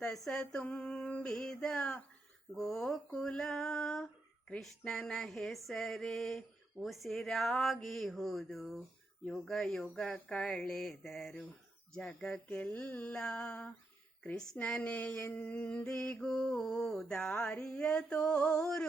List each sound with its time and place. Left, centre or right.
0.0 s mantra: centre
2.6 s a sound: centre
3.2 s speech: centre
4.8 s mantra: centre
6.8 s a sound: centre
11.9 s mantra: centre
12.5 s mantra: left
13.1 s mantra: centre
17.3 s mantra: left